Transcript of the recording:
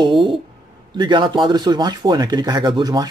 Ou ligar na tomada do seu smartphone, aquele carregador de smartphone.